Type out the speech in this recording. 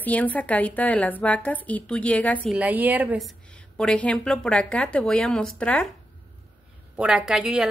Recién sacadita de las vacas y tú llegas y la hierves. Por ejemplo, por acá te voy a mostrar. Por acá yo ya